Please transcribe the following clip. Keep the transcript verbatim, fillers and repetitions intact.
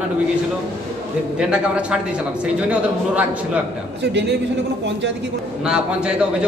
ডুবে গিয়েছিল, ড্রেনটাকে আমরা ছাড় দিয়েছিলাম, সেই জন্যই ওদের মনোরাগ ছিল একটা। আচ্ছা, ড্রেনের পিছনে কোনো পঞ্চায়েত কি কোনো না, পঞ্চায়েতে অভিযোগ।